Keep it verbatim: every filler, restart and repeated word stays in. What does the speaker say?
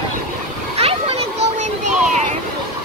I want to go in there.